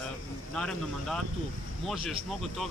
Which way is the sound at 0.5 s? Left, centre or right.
Centre.